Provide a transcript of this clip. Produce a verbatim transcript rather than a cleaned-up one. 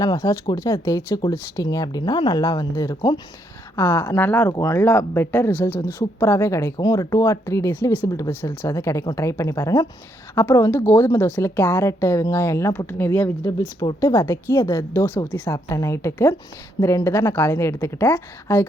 Massage குடிச்சு அதை தேய்ச்சி குளிச்சிட்டிங்க அப்படின்னா நல்லா வந்து இருக்கும், நல்லாயிருக்கும். நல்லா பெட்டர் ரிசல்ட்ஸ் வந்து சூப்பராகவே கிடைக்கும். ஒரு two R three டேஸ்லேயே visible results வந்து கிடைக்கும். ட்ரை பண்ணி பாருங்கள். அப்புறம் வந்து கோதுமை தோசையில் கேரட்டு, வெங்காயம் எல்லாம் போட்டு நிறையா வெஜிடபிள்ஸ் போட்டு வதக்கி அதை தோசை ஊற்றி சாப்பிட்டேன் நைட்டுக்கு. இந்த ரெண்டு தான் நான் காலையில் எடுத்துக்கிட்டேன். அதுக்கு.